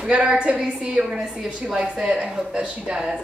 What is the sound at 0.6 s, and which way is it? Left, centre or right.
A woman's voice, right.